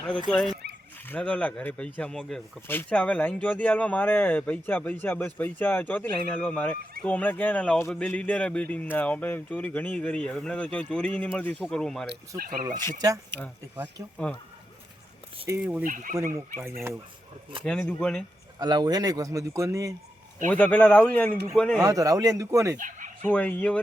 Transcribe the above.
હમણાં તો ચો હમણાં તો ઓલા ઘરે પૈસા મોગે, પૈસા હવે લાઈન ચોથી હાલવા મારે, પૈસા પૈસા બસ પૈસા ચોથી લાઈન હાલવા મારે. તો હમણાં ક્યાં ના લાવો? બે લીડર હે બે ટીમના, આપણે ચોરી ઘણી કરી. હવે હમણાં તો ચોરી નહીં મળતી, શું કરવું મારે? શું કરો લા સચ્ચા? હા. એક વાત કહો. હા. એ ઓલી દુકાને મુક પાડીને આવ્યો. ક્યાંની દુકાને? અલા, ઓ હે ને એક વસમાં દુકાન ની. ઓ તો પેલા રાહુલિયાની દુકાને. હા, તો રાહુલિયાની દુકાને જ. શું હે એ?